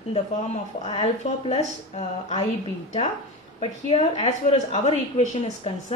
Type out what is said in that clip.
In the form of alpha plus I beta. But here, as far as our equation is concerned,